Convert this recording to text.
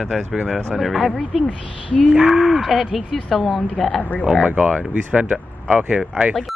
Times bigger than us on everything. Everything's huge, and it takes you so long to get everywhere. Oh my god, we spent, okay, I like.